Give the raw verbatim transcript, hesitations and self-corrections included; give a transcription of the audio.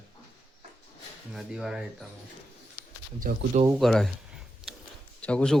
નદીવાળા ખેતરમાં. ચકુ તો શું કરે? ચકુ શું?